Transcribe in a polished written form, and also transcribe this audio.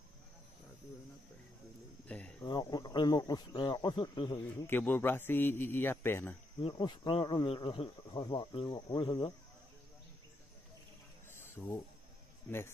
Tá doendo a perna dele aí. É. Quebrou o braço e a perna. E costela também, faz uma coisa, né? Sou.